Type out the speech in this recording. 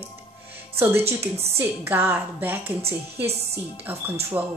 So that you can sit God back into his seat of control.